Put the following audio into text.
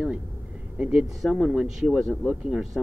And did someone, when she wasn't looking, or